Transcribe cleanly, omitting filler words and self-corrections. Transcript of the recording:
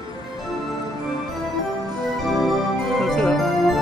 That's it.